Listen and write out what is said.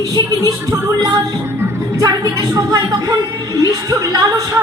সে কি নিষ্ঠুর উল্লাস, চারিদিকে সবাই তখন নিষ্ঠুর লালসা।